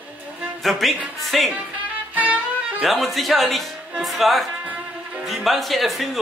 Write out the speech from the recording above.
The Big Think. Wir haben uns sicherlich gefragt, wie manche Erfindung